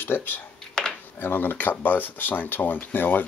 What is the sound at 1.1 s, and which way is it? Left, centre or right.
Speech, left.